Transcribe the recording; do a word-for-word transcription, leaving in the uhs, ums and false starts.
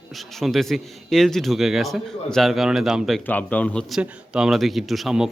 শুনতেছি এলজি ঢুকে গেছে, যার কারণে দামটা একটু আপ ডাউন হচ্ছে। তো আমরা দেখি একটু সাম্য।